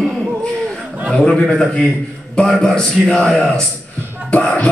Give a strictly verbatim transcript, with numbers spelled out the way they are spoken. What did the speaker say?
A urobíme taký barbarský nájazd. Barbar!